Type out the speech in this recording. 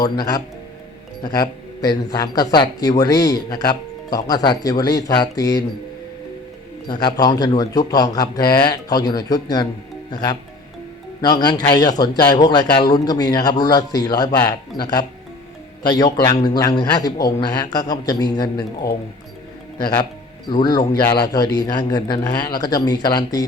นะครับ เป็นสามกษัตริย์จิวเวลรี่นะครับสองกษัตริย์จิวเวลรี่ซาตีน นะครับทองชนวนชุบทองคำแท้ทองชนวนชุดเงินนะครับ นอกนั้นใครจะสนใจพวกรายการลุ้นก็มีนะครับลุ้นละ400 บาทนะครับ ถ้ายกลังหนึ่งลังหนึ่ง50 องค์นะฮะก็จะมีเงิน1องค์ นะครับลุ้นลงยาราชอยดีนะเงินนะฮะแล้วก็จะมีการันตี